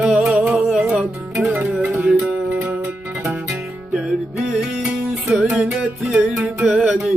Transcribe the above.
Feryat. Derdin söyletir beni.